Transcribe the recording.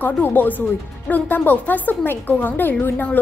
Có đủ bộ rồi, Đường Tam bộc phát sức mạnh cố gắng đẩy lùi năng lượng.